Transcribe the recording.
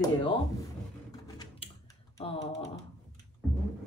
예요.